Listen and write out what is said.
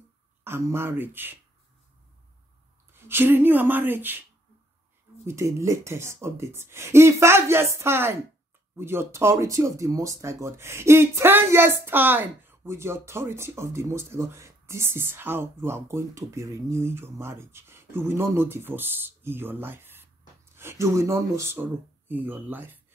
Her marriage. She renewed her marriage with the latest updates. In 5 years' time, with the authority of the Most High God. In 10 years' time, with the authority of the Most High God. This is how you are going to be renewing your marriage. You will not know divorce in your life. You will not know sorrow in your life.